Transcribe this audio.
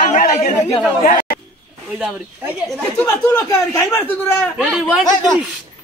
ওই যাবরি। তোমার তুলো কার খাইবার তোমরা। রেডি 1 2 3।